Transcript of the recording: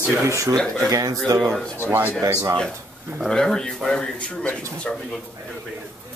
If we shoot against the white background. Whatever your true measurements are, you.